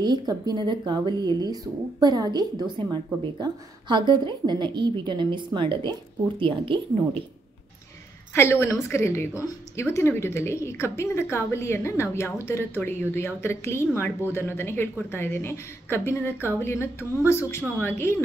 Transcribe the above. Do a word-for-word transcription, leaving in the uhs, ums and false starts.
ಈ ಕಬ್ಬಿಣದ ಕಾವಲಿಯಲ್ಲಿ ಸೂಪರಾಗಿ ದೋಸೆ ಮಾಡ್ಕೋಬೇಕಾ? ಹಾಗಾದರೆ ನನ್ನ ಈ ವಿಡಿಯೋನ ಮಿಸ್ ಮಾಡದೆ ಪೂರ್ತಿಯಾಗಿ ನೋಡಿ. ಹಲೋ, ನಮಸ್ಕಾರ ಎಲ್ರಿಗೂ. ಇವತ್ತಿನ ವಿಡಿಯೋದಲ್ಲಿ ಈ ಕಬ್ಬಿಣದ ಕಾವಲಿಯನ್ನು ನಾವು ಯಾವ ಥರ ತೊಳೆಯೋದು, ಯಾವ ಥರ ಕ್ಲೀನ್ ಮಾಡ್ಬೋದು ಅನ್ನೋದನ್ನು ಹೇಳ್ಕೊಡ್ತಾ ಇದ್ದೇನೆ. ಕಬ್ಬಿಣದ ಕಾವಲಿಯನ್ನು ತುಂಬ ಸೂಕ್ಷ್ಮವಾಗಿ.